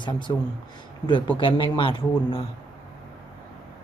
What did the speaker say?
Samsung ດ້ວຍໂປຣແກຣມ Magma Tool ເນາະ.